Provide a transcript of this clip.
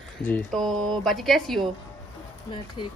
जी। तो बाजी, कैसी हो? मैं ठीक।